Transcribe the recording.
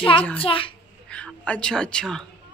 अच्छा अच्छा।